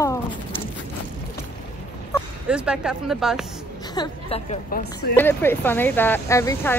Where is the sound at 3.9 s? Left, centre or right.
Centre.